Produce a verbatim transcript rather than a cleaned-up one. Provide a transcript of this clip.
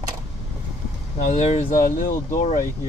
Now there's a little door right here.